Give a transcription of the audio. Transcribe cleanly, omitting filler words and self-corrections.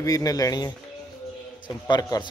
ویر نے لینی ہے، سمپرک کر۔